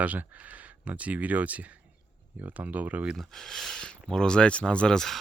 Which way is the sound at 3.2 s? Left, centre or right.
Centre.